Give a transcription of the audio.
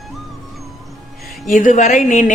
இதுவரை நீ